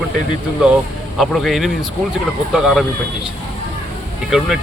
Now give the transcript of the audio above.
ఏదైతుందో అప్పుడు ఒక 8 స్కూల్స్ ఇక్కడ కొత్తగా ఆరంభింపజేసింది. ఇక్కడ ఉన్న.